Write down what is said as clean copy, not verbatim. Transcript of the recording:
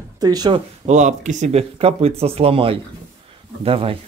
Ты еще лапки себе, копытца сломай. Давай.